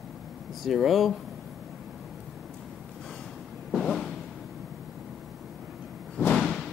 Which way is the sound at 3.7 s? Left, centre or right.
Centre.